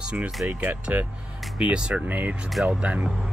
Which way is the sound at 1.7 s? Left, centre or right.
Right.